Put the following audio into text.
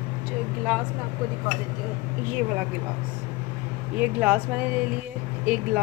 जो गिलास मैं आपको दिखा देती हूँ, ये वाला गिलास, ये गिलास मैंने ले लिए एक गिलास।